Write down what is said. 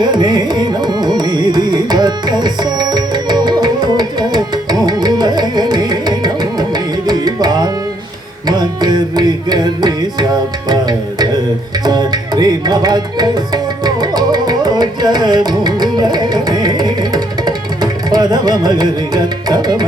నేను మీది భక్త సరోజ మూలగ నేను మీది బా మగరి గరి సపద సరి భక్త సరోజ మూలగనే పదవ మగరి గత్తవ.